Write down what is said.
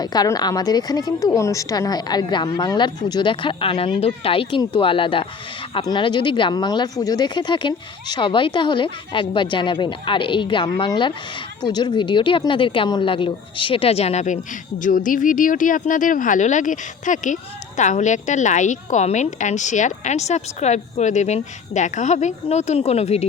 কারণ আমাদের এখানে কিন্তু অনুষ্ঠান হয়, আর গ্রাম বাংলার পুজো দেখার আনন্দটাই কিন্তু আলাদা। আপনারা যদি গ্রাম বাংলার পুজো দেখে থাকেন সবাই তাহলে একবার জানাবেন। আর এই গ্রাম বাংলার পুজোর ভিডিওটি আপনাদের কেমন লাগলো সেটা জানাবেন। যদি ভিডিওটি আপনাদের ভালো লাগে থাকে তাহলে একটা like, comment and share and subscribe করে দেবেন। দেখা হবে নতুন কোনো ভিডিও।